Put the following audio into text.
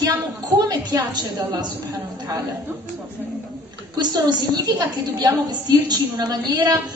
Come piace ad Allah subhanahu wa ta'ala. Questo non significa che dobbiamo vestirci in una maniera